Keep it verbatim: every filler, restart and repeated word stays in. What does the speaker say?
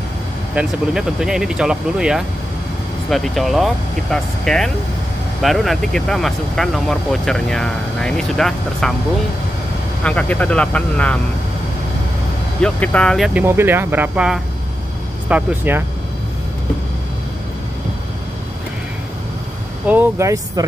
Dan sebelumnya tentunya ini dicolok dulu ya. Setelah dicolok, kita scan, baru nanti kita masukkan nomor vouchernya. Nah, ini sudah tersambung, angka kita delapan puluh enam. Yuk kita lihat di mobil ya, berapa statusnya. Oh guys,